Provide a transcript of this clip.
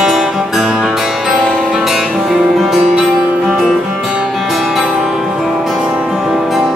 (no speech)